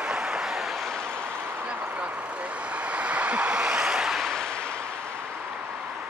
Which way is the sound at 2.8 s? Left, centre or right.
Right.